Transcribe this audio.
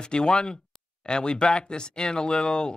51, and we back this in a little.